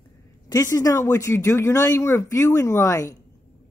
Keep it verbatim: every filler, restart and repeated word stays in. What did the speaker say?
This is not what you do. You're not even reviewing right.